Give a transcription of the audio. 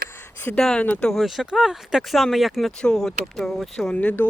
Сідаю на того ішака, так само, як на цього, тобто оцього.